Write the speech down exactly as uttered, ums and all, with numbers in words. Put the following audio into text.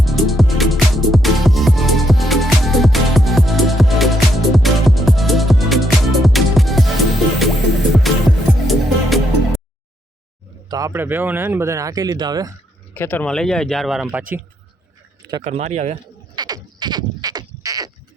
તો આપણે ભેહોને ને બધાને હાંકી લીધા, હવે ખેતરમાં લઈ જાય જારવારામાં પાછી ચક્કર મારી આવે.